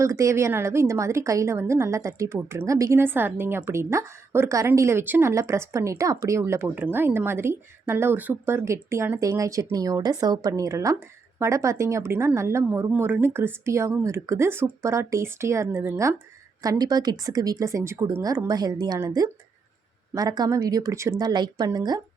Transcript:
உங்களுக்கு தேவையான அளவு இந்த மாதிரி கையில் வந்து நல்லா தட்டி போட்டுருங்க. பிகினர்ஸாக இருந்தீங்க அப்படின்னா ஒரு கரண்டியில் வச்சு நல்லா ப்ரெஸ் பண்ணிவிட்டு அப்படியே உள்ளே போட்டுருங்க. இந்த மாதிரி நல்லா ஒரு சூப்பர் கெட்டியான தேங்காய் சட்னியோடு சர்வ் பண்ணிடலாம். வடை பார்த்தீங்க அப்படின்னா நல்லா மொறு மொறுன்னு கிறிஸ்பியாகவும் இருக்குது. சூப்பராக டேஸ்டியாக இருந்ததுங்க. கண்டிப்பாக கிட்ஸுக்கு வீட்டில் செஞ்சு கொடுங்க, ரொம்ப ஹெல்த்தியானது. மறக்காமல் வீடியோ பிடிச்சிருந்தா லைக் பண்ணுங்கள்.